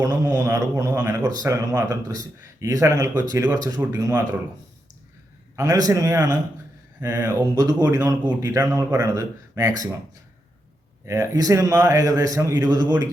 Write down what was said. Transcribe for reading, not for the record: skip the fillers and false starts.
പോണു, മൂന്നാർ പോണു, അങ്ങനെ കുറച്ച് സ്ഥലങ്ങൾ മാത്രം. തൃശ്ശൂർ ഈ സ്ഥലങ്ങൾ, കൊച്ചിയിൽ കുറച്ച് ഷൂട്ടിങ് മാത്രമേ ഉള്ളൂ. അങ്ങനെ ഒരു സിനിമയാണ്. 9 കോടി നമ്മൾ കൂട്ടിയിട്ടാണ് നമ്മൾ പറയണത് മാക്സിമം. ഈ സിനിമ ഏകദേശം 20 കോടിക്ക്.